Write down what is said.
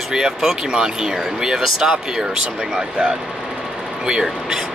We have Pokémon here, and we have a stop here, or something like that. Weird.